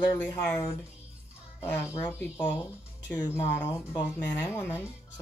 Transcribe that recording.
Literally hired real people to model, both men and women.